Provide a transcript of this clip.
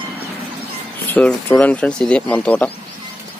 So చూడండి friends, ఇది మన తోట.